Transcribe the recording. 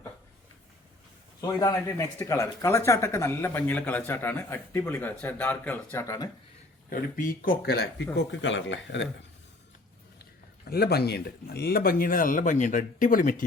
So ഇതാണ് എന്റെ next colour. Colour ചാർട്ടൊക്കെ നല്ല ഭംഗിയുള്ള കളർ ചാർട്ടാണ്. അടിപൊളി colour chart, dark colour ചാർട്ടാണ്. ഒരു പീക്കോക്ക് അല്ലേ? പീക്കോക്ക് കളറല്ലേ? അതെ, നല്ല ഭംഗിയുണ്ട്, നല്ല ഭംഗിയുണ്ട്, നല്ല ഭംഗിയുണ്ട്. അടിപൊളി മെറ്റീരിയൽ.